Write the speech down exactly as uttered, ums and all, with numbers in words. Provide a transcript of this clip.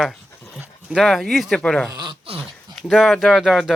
Да, їсти пора. Да, да, да, да.